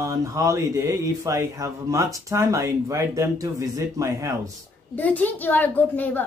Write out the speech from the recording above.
On holiday, if I have much time, I invite them to visit my house. Do you think you are a good neighbor?